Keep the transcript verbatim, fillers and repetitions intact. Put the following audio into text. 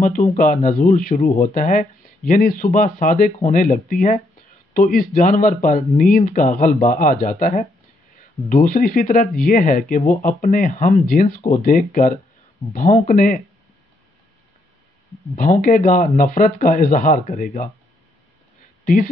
रहमतों का नज़ूल शुरू होता है, यानी सुबह सादिक होने लगती है, तो इस जानवर पर नींद का गलबा आ जाता है। दूसरी फितरत यह है कि वो अपने हम जिन्स को देखकर भौंकने भौंकेगा, नफ़रत का इजहार करेगा। तीसरी।